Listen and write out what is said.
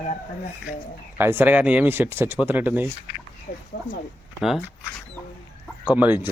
అది సరే కానీ ఏమి చెట్టు చచ్చిపోతున్నట్టుంది. ఆ? కొమ్మలు.